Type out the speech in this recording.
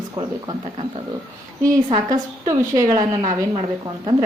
ಉಳಿಸ್ಕೊಳ್ಬೇಕು ಅಂತಕ್ಕಂಥದ್ದು. ಈ ಸಾಕಷ್ಟು ವಿಷಯಗಳನ್ನು ನಾವೇನು ಮಾಡಬೇಕು ಅಂತಂದ್ರೆ.